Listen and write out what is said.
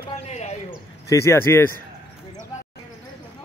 Sí, sí, así es.